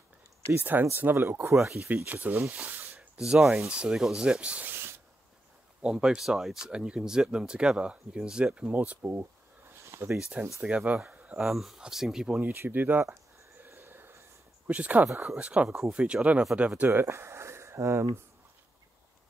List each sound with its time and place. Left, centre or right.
0.6 s speech: right
2.0 s speech: right
3.2 s speech: centre
4.6 s spray: right
5.8 s speech: centre
9.0 s speech: right
9.8 s a sound: right
10.6 s speech: right
11.1 s a sound: right
11.3 s speech: centre
12.3 s speech: right
13.7 s a sound: right
14.7 s speech: right